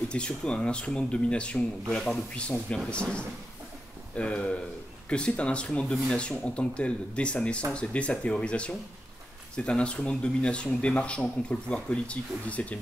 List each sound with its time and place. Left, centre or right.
0.1 s speech: centre